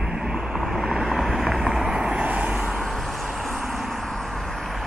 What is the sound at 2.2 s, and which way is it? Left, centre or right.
Vehicle, right.